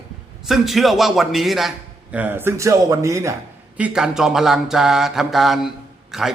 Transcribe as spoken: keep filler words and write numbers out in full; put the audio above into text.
ซึ่งเชื่อว่าวันนี้นะเออซึ่งเชื่อว่าวันนี้เนี่ยที่กันจอมพลังจะทำการขาย